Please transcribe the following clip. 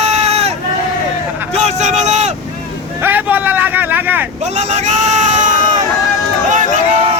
জোরসে বলো। এই বল্লা লাগায় লাগায়। বল্লা লাগা।